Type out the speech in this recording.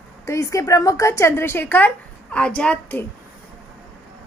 तो इसके प्रमुख चंद्रशेखर आजाद थे।